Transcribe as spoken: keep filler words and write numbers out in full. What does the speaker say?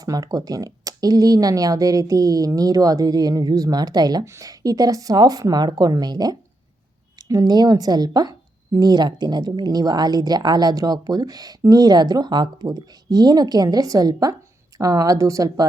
ಮಾಡ್ಕೋತೀನಿ. ಇಲ್ಲಿ ನಾನು ಯಾವುದೇ ರೀತಿ ನೀರು ಅದು ಇದು ಏನು ಯೂಸ್ ಮಾಡ್ತಾಯಿಲ್ಲ. ಈ ಥರ ಸಾಫ್ಟ್ ಮಾಡ್ಕೊಂಡ್ಮೇಲೆ ಒಂದೇ ಒಂದು ಸ್ವಲ್ಪ ನೀರು ಹಾಕ್ತೀನಿ ಅದ್ರ ಮೇಲೆ. ನೀವು ಹಾಲಿದ್ರೆ ಹಾಲಾದರೂ ಹಾಕ್ಬೋದು, ನೀರಾದರೂ ಹಾಕ್ಬೋದು. ಏನಕ್ಕೆ ಅಂದರೆ ಸ್ವಲ್ಪ ಅದು ಸ್ವಲ್ಪ.